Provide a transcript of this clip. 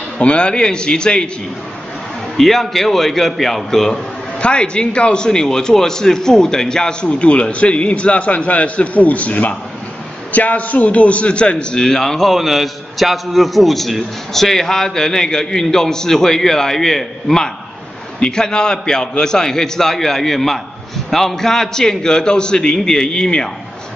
我们来练习这一题，一样给我一个表格，它已经告诉你我做的是负等加速度了，所以你一定知道算出来的是负值嘛。加速度是正值，然后呢加速是负值，所以它的那个运动是会越来越慢。你看它的表格上也可以知道它越来越慢。然后我们看它间隔都是0.1秒。